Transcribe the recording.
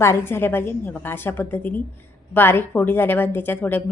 बारीक झाल्या पाहिजे. हे बघा, अशा पद्धतीने बारीक फोडी झाल्या पाहिजे. त्याच्यात थोड्या.